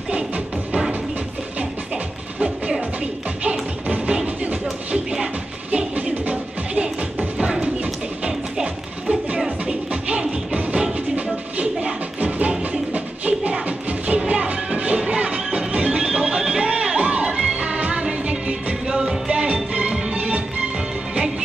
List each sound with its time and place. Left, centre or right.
3.4 s music: right
6.0 s music: right
10.0 s music: right